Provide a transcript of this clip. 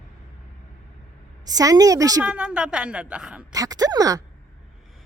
Sen neye beşi Zamanında ben de takındım. Taktın mı?